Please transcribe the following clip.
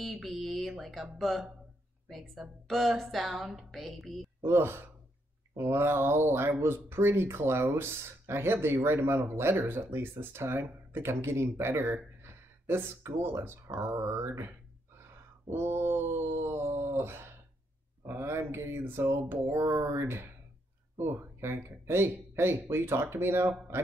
B, like a B, makes a B sound, baby. Ugh. Well, I was pretty close. I had the right amount of letters at least this time. I think I'm getting better. This school is hard. Oh, I'm getting so bored. Oh, hey, will you talk to me now?